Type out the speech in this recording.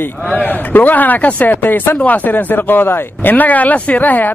Lugahana ka seetaysan waa sirinsirqoodaay, innagaa la sirahe.